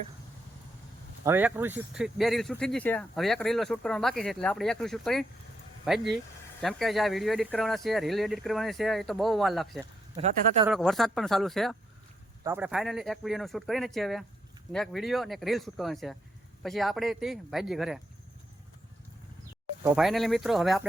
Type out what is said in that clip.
હવે એક reel shoot, બે રીલ શૂટ થઈ ગઈ છે. હવે એક રીલ શૂટ કરવાનું બાકી છે, એટલે આપણે એક રીલ શૂટ કરી ભાઈજી, કેમ કે જે આ વિડીયો એડિટ કરવાના છે, રીલ એડિટ કરવાની છે, એ તો બહુ વાર લાગશે. સાથે સાથે થોડોક વરસાદ પણ ચાલુ છે. તો આપણે ફાઇનલી એક વિડીયોનું શૂટ કરીને જ છે હવે, ને એક વિડીયો ને એક રીલ શૂટ કરવાની છે, પછી આપણે તે ભાઈજી ઘરે. તો ફાઇનલી મિત્રો, હવે આપણે.